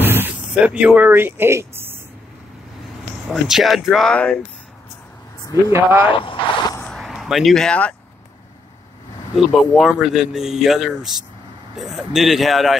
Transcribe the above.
February 8th on Chad Drive, it's knee high. My new hat, a little bit warmer than the other knitted hat I